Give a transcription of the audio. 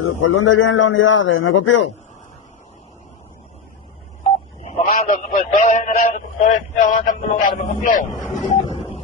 ¿Por dónde vienen las unidades? ¿Me copió? Comando, Supervisor General, Supervisor avanza en lugar, ¿me copió?